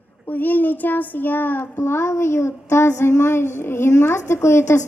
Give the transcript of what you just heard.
У вільний час я плаваю та займаюся гімнастикою та.